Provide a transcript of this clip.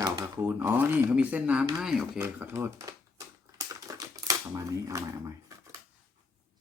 ค่ะคุณ อ๋อ นี่เขามีเส้นน้ำให้ โอเค ขอโทษ ประมาณนี้ เอาใหม่ เอาใหม่